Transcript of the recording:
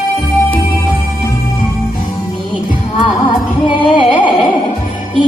御嶽。